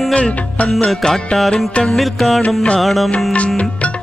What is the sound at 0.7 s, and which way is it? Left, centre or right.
Music, centre.